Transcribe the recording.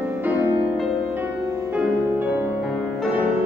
(no speech)